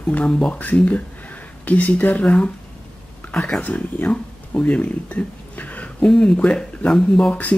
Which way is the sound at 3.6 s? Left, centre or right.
Left.